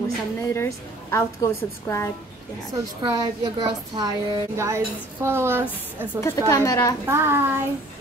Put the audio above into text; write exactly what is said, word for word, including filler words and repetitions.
Some laters. Out, go subscribe. Yeah. Subscribe, your girl's tired. Guys, follow us and Cut the subscribe. Camera. Bye.